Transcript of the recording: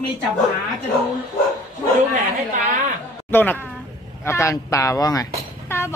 มีจับหมาจะดู แผลให้ตา ต้นอาการตาว่าไง ตา